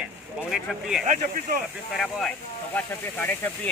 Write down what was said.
5.75, 2600, 26 करा बॉय, 26.25, 26.5.